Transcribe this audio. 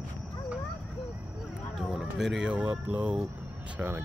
Doing a video upload, trying to